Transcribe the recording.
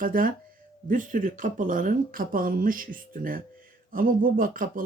kadar bir sürü kapıların kapanmış üstüne. Ama bu kapılar